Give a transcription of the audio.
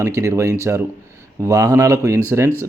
తనిఖీ నిర్వహించారు. వాహనాలకు ఇన్సూరెన్స్.